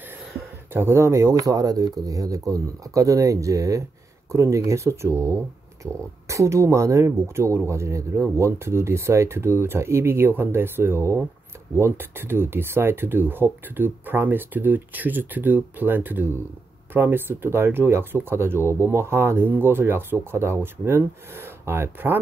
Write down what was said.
자, 그 다음에 여기서 알아둬야 해야 될 건 아까 전에 이제 그런 얘기 했었죠. To do만을 목적으로 가진 애들은 want to do, decide to do. 자, 입이 기억한다 했어요. Want to do, decide to do, hope to do, promise to do, choose to do, plan to do. Promise 뜻 알죠? 약속하다죠. 뭐뭐 하는 것을 약속하다 하고 싶으면 I promise.